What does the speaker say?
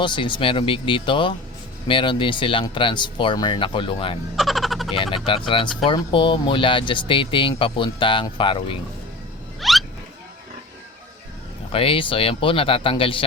Since meron biik dito, meron din silang transformer na kulungan. Ayan, nagta-transform po mula gestating papuntang farrowing. Okay, so ayan po, natatanggal siya.